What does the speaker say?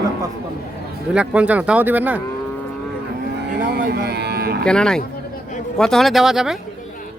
2,55,000। তাও দিবেন না? কেনা নাই। কত হলে দেওয়া যাবে?